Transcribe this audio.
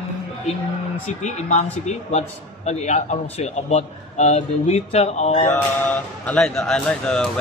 In Malang City, what's the atmosphere about the weather or? Yeah, I like the.